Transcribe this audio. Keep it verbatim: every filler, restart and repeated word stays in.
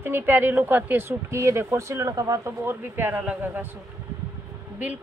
इतनी प्यारी लुक आती है सूट की। ये देखो, सिलन का बाद तो और भी प्यारा लगेगा सूट बिल्कुल।